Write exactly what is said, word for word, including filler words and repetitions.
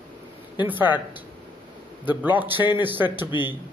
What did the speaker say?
In fact, the blockchain is said to be